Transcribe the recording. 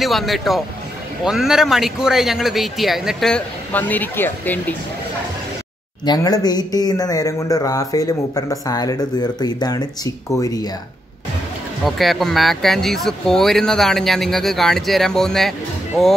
വന്നിട്ടോ 1.5 മണിക്കൂറായി ഞങ്ങൾ വെയിറ്റ് ചെയ്യുക, എന്നിട്ട് വന്നിരിക്കുക തെണ്ടി. ഞങ്ങൾ വെയിറ്റ് ചെയ്യുന്ന നേരം കൊണ്ട് റാഫേൽ മൂപ്പറിന്റെ സാലഡ് തീർത്ത്. ഇതാണ് ചിക്കോരിയ. ഓക്കെ, അപ്പം Mac and cheese കോരുന്നതാണ് ഞാൻ നിങ്ങൾക്ക് കാണിച്ചു തരാൻ പോകുന്നത്. ഓ.